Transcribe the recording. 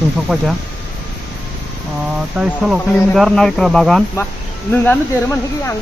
Chwng sokpaikha. Tai 16 kilometer narikra bagan. Nwng ano derman hegi ang.